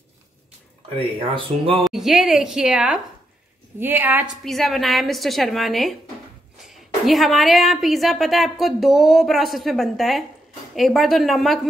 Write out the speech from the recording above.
अरे यहाँ सूंघा। ये देखिए आप, ये आज पिज़्ज़ा बनाया मिस्टर शर्मा ने। ये हमारे यहाँ पिज़्ज़ा पता है आपको दो प्रोसेस में बनता है। एक बार तो नमक।